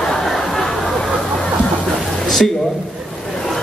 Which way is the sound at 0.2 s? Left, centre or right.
Centre.